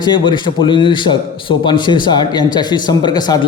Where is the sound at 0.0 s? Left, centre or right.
Centre.